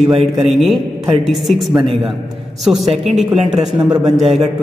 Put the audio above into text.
Divide करेंगे 36 बनेगा। So second equivalent rational number बन जाएगा।